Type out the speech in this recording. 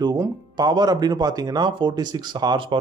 2வும், power அப்படின்னு பார்த்தீங்கன்னா 46 horse power.